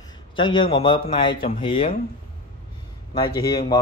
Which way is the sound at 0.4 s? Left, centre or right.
Centre.